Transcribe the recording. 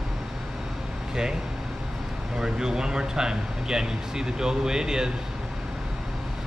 Okay, and we're going to do it one more time. Again, you see the dough the way it is.